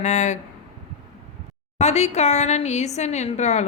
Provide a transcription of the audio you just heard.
ஆதி காரணன் ஈசன் என்றாலும்.